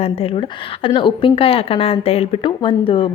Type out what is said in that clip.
ಅಂತ ಹೇಳ್ಬಿಟ್ಟು ಅದನ್ನು ಉಪ್ಪಿನಕಾಯಿ ಹಾಕೋಣ ಅಂತ ಹೇಳ್ಬಿಟ್ಟು ಒಂದು.